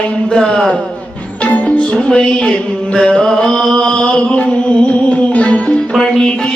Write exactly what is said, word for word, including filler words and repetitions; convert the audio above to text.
சாய்ந்தால் சுமை என்ன ஆகும்? மணி.